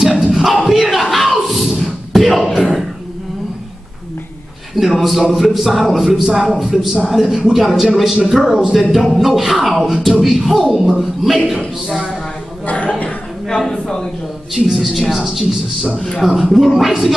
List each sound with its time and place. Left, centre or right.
0.3 s music: centre
0.7 s a sound: centre
4.7 s a man's voice: centre
12.6 s speech: left
13.7 s a sound: centre
14.5 s a man's voice: centre
15.2 s a man's voice: centre